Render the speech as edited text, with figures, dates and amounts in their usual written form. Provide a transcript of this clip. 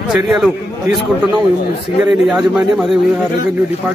చర్యలు తీసుకుంటున్నాం. సింగరేణి యాజమాన్యం, అదేవిధంగా రెవెన్యూ డిపార్ట్మెంట్.